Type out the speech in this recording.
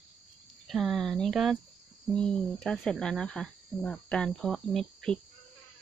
ค่ะนี่ก็เสร็จแล้วนะคะสำหรับการเพาะเม็ดพริก